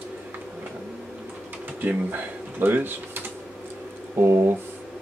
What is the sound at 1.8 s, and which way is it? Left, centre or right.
Speech, right.